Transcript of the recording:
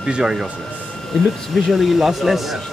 Visually lossless. It looks visually lossless.